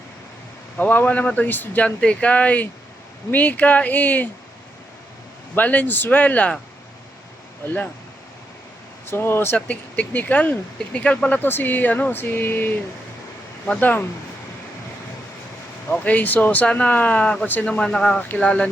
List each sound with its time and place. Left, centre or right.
0.8 s speech: left
5.5 s speech: left
9.0 s speech: left
9.6 s speech: centre
16.0 s speech: left
17.7 s speech: centre